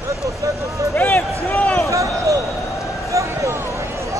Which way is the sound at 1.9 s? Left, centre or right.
Right.